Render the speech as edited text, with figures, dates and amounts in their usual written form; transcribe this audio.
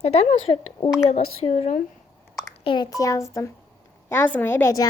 Neden ben sürekli U'ya basıyorum? Evet, yazdım. Yazmayı becerdim.